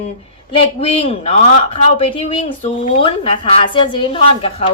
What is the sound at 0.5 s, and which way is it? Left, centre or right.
A woman's voice, left.